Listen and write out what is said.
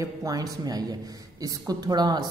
Points में आई है। इसको थोड़ा।